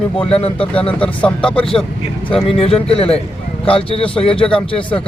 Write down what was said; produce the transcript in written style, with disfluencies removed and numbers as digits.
मी बोलल्यानंतर त्यानंतर समता परिषदचं मी नियोजन केलेलं आहे. कालचे जे संयोजक आमचे सहकारी.